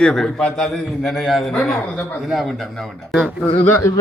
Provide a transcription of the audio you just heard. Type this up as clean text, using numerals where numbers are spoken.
போய் பார்த்தாலே நீ நினையாத நினையாது. என்ன வேண்டாம், என்ன வேண்டாம்.